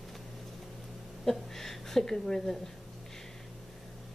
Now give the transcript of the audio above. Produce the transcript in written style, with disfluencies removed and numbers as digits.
I could wear that.